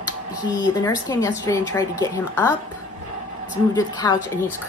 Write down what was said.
The nurse came yesterday and tried to get him up to move to the couch, and he just